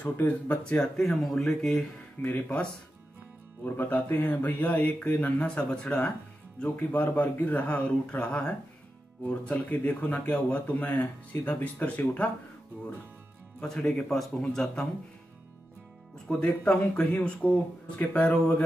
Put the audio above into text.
छोटे बच्चे आते हैं मोहल्ले के मेरे पास और बताते हैं, भैया एक नन्हा सा बछड़ा है जो कि बार बार गिर रहा और उठ रहा है और चल के देखो ना क्या हुआ। तो मैं सीधा बिस्तर से उठा और बछड़े के पास पहुंच जाता हूँ, उसको देखता हूँ कहीं उसको उसके पैरों वगैरह।